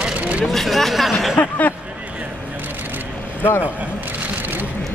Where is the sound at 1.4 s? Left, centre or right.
Left.